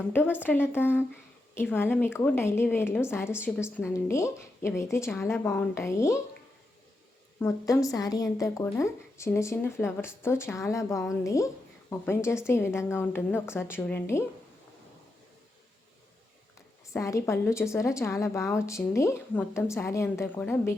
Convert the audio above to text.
To Vastralatha. ఇవాళ మీకు daily వేర్లో saris చూపిస్తున్నానండి. ఇవైతే చాలా బాగుంటాయి. మొత్తం శారీ అంతా కూడా చిన్న చిన్న ఫ్లవర్స్తో చాలా బాగుంది. ఓపెన్ చేస్తే ఈ విధంగా ఉంటుంది, ఒకసారి చూడండి. శారీ పళ్ళు చూసారా, చాలా బాగా వచ్చింది. మొత్తం శారీ అంతా కూడా బిగ్.